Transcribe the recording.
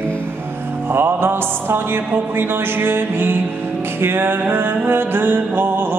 A nastanie pokój na ziemi, kiedy